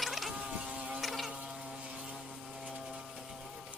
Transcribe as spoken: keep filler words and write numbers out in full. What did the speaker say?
(no speech)